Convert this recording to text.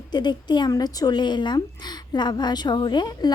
দেখতে দেখতেই আমরা চলে এলাম লাভা শহরে।